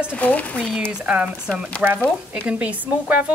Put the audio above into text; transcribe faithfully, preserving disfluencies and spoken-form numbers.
First of all, we use um, some gravel. It can be small gravel.